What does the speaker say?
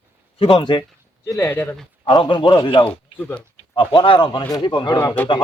શું કામ છે? ચેટલે હેડ્યા તમે? આ રોમભાઈ બોરો સુધી જાવું. શું કરો? આ ફોન આવ્યો રોમભાઈ, શું કામ છે? જવું.